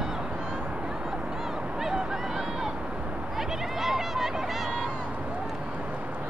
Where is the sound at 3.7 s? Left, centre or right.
Centre.